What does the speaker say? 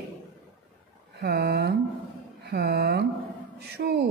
横横竖。